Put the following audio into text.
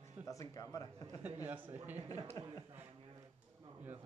Estás en cámara. Ya sé. Ya.